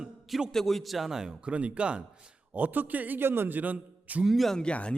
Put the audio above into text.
기록되고 있지 않아요. 그러니까 어떻게 이겼는지는 중요한 게 아니에요.